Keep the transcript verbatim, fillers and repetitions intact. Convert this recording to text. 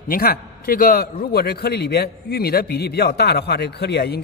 您看这个，如果这颗粒里边玉米的比例比较大的话，这个颗粒啊应。